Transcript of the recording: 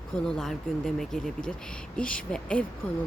Konular gündeme gelebilir. İş ve ev konuları.